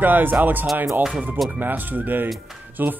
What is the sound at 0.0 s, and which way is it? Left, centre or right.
Speech, right.